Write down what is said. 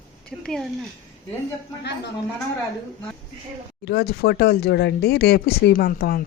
చెప్పి అన్న. ఏం చెప్పమంటా, మా మనవరాలు. ఈరోజు ఫోటోలు చూడండి, రేపు శ్రీమంతం.